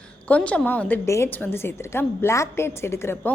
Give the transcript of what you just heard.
கொஞ்சமாக வந்து டேட்ஸ் வந்து சேர்த்துருக்கேன். Black dates எடுக்கிறப்போ.